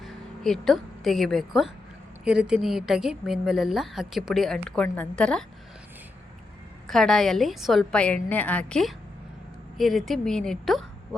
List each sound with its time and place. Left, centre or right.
0.0 s speech: centre
6.8 s speech: centre